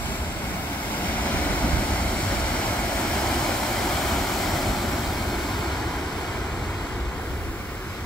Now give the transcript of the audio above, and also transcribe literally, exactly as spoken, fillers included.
(no speech)